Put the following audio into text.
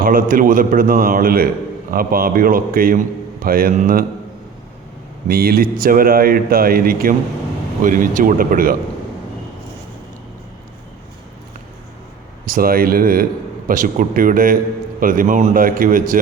കാഹളത്തിൽ ഊതപ്പെടുന്ന നാളിൽ ആ പാപികളൊക്കെയും ഭയന്ന് നീലിച്ചവരായിട്ടായിരിക്കും ഒരുമിച്ച് കൂട്ടപ്പെടുക. ഇസ്രായേലിൽ പശുക്കുട്ടിയുടെ പ്രതിമ ഉണ്ടാക്കി വെച്ച്.